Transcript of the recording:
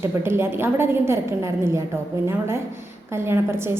ഇഷ്ടപ്പെട്ടില്ല. അവിടെ അധികം തിരക്കുണ്ടായിരുന്നില്ല കേട്ടോ. പിന്നെ അവിടെ കല്യാണ പർച്ചേസ്.